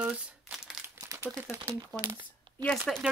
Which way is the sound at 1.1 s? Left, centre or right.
Right.